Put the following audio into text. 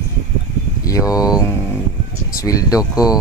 Yung sweldo ko.